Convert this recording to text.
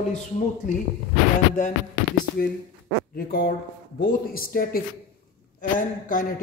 Smoothly, and then this will record both static and kinetic.